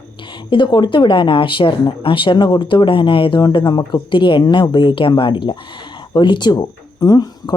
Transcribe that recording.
ഇത് കൊടുത്തു വിടാൻ ആഷറിന് കൊടുത്തു വിടാനായതുകൊണ്ട് നമുക്ക് ഒത്തിരി എണ്ണ ഉപയോഗിക്കാൻ പാടില്ല, ഒലിച്ചു പോകും.